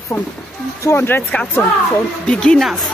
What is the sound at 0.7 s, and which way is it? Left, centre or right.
Speech, left.